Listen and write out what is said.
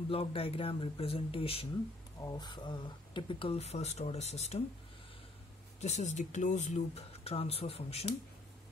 Block diagram representation of a typical first order system. This is the closed loop transfer function.